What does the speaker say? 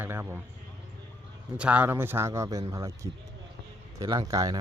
นะครับผม เมื่อเช้านะเมื่อเช้าก็เป็นภารกิจ เทร่างกายนะ